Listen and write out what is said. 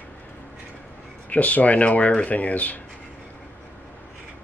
Just so I know where everything is.